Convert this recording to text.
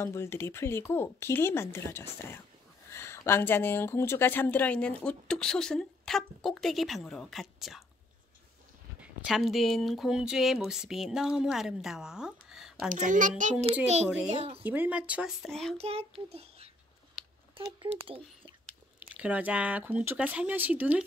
물들이 풀리고 길이 만들어졌어요. 왕자는 공주가 잠들어 있는 우뚝 솟은 탑 꼭대기 방으로 갔죠. 잠든 공주의 모습이 너무 아름다워 왕자는 공주의 볼에 입을 맞추었어요. 그러자 공주가 살며시 눈을